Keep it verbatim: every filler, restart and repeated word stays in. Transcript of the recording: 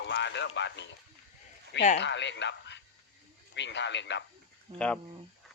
ว่าเด้อบาทนี้ วิ่งท่าเลขดับ วิ่งท่าเลขดับ ครับ อืม